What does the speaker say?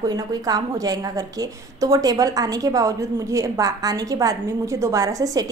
कोई ना कोई काम हो जाएगा करके। तो वो टेबल आने के बावजूद मुझे आने के बाद में मुझे दोबारा से सेटिंग।